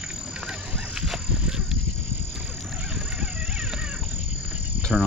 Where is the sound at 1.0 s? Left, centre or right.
Centre.